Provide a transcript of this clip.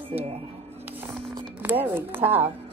Here. Very tough.